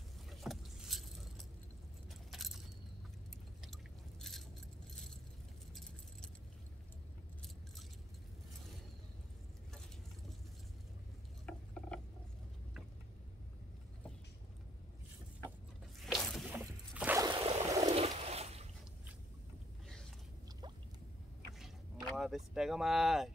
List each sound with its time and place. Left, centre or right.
0.3 s vehicle: centre
2.3 s keys jangling: centre
3.6 s a sound: centre
11.4 s mechanisms: centre
16.0 s squish: centre
17.3 s a sound: right
21.5 s boat: centre